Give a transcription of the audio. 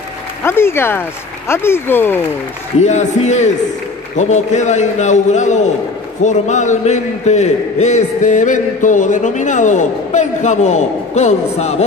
Amigas, amigos. Y así es como queda inaugurado formalmente este evento denominado Pénjamo con Sabor.